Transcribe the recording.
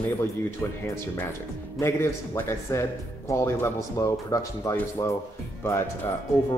Enable you to enhance your magic. Negatives, like I said, quality levels low, production values low, but overall.